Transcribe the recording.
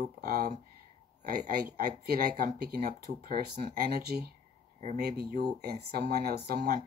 I feel like I'm picking up two-person energy, or maybe you and someone else, someone.